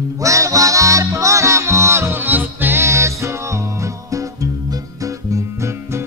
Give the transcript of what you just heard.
Vuelvo a dar por amor unos pesos.